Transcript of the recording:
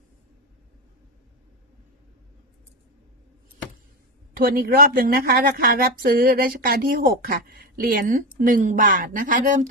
ทวนอีกรอบหนึ่งนะคะ ราคารับซื้อรัชกาลที่ 6 ค่ะ เหรียญ1 บาทนะคะ เริ่ม